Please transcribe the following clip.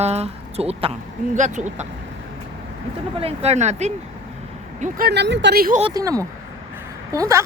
Suutang. Hingga Suutang. Ito na pala yung car natin. Yung car namin pareho, oh, tingnan mo. Pumunta.